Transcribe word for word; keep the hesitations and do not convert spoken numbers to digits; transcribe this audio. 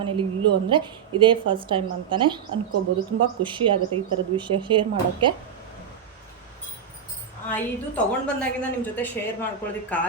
ಮನೇಲಿ ಇಲ್ಲು ಅಂದರೆ ಇದೇ ಫಸ್ಟ್ ಟೈಮ್ ಅಂತಲೇ ಅನ್ಕೋಬೋದು. ತುಂಬ ಖುಷಿ ಆಗುತ್ತೆ ಈ ಥರದ ವಿಷಯ ಶೇರ್ ಮಾಡೋಕ್ಕೆ. ಇದು ತೊಗೊಂಡು ಬಂದಾಗಿಂದ ನಿಮ್ಮ ಜೊತೆ ಶೇರ್ ಮಾಡ್ಕೊಳ್ಳೋದಕ್ಕೆ.